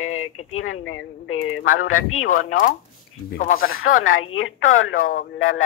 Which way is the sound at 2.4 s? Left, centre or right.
Left.